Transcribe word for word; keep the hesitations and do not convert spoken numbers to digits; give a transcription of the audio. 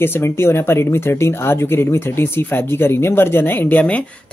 K seventy और यहाँ पर Redmi thirteen are जो कि Redmi thirteen C five G का रीनेम वर्जन है, इंडिया में।